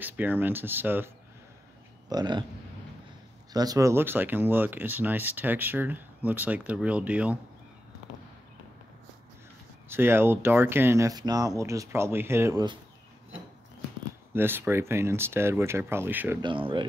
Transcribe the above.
Experiments and stuff. But so that's what it looks like, and look, it's nice textured. Looks like the real deal. So yeah, it will darken, and if not, we'll just probably hit it with this spray paint instead, which I probably should have done already.